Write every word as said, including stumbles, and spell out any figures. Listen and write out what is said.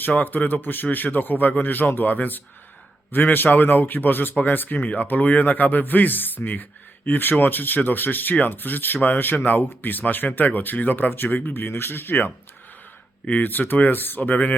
Kościoła, które dopuściły się duchowego nierządu, a więc wymieszały nauki Boże z pogańskimi. Apeluję jednak, aby wyjść z nich i przyłączyć się do chrześcijan, którzy trzymają się nauk Pisma Świętego, czyli do prawdziwych biblijnych chrześcijan. I cytuję z objawienia.